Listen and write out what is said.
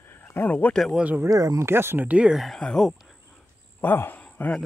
I don't know what that was over there. I'm guessing a deer, I hope. Wow. All right.